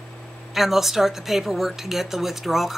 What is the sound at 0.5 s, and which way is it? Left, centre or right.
Speech, centre.